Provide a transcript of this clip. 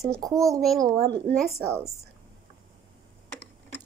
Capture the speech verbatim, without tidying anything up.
Some cool little um, missiles.